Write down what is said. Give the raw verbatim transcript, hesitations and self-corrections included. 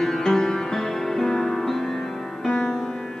(no speech)